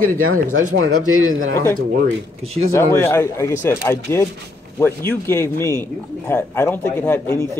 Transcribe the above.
Get it down here because I just want it updated and then I don't have to worry because she doesn't. That way, like I said, I did what you gave me. I don't think it had anything.